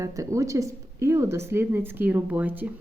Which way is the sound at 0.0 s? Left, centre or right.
Right.